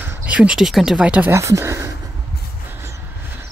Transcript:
Ich wünschte, ich könnte weiterwerfen.